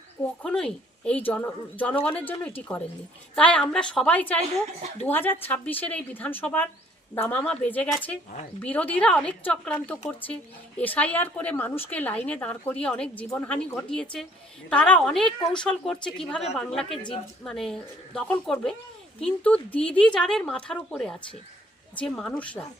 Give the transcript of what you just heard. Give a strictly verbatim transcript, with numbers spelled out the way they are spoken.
কখনোই এই জন জনগণের জন্য এটি করেননি। তাই আমরা সবাই চাইব দু হাজার ছাব্বিশের এই বিধানসভার দামামা বেজে গেছে, বিরোধীরা অনেক চক্রান্ত করছে, এসআইআর করে মানুষকে লাইনে দাঁড় করিয়ে অনেক জীবনহানি ঘটিয়েছে, তারা অনেক কৌশল করছে কিভাবে বাংলাকে মানে দখল করবে, কিন্তু দিদি যাদের মাথার উপরে আছে, যে মানুষরা।